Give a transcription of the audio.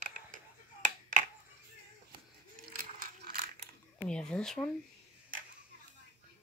We have this one.